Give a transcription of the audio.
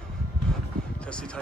Das sieht halt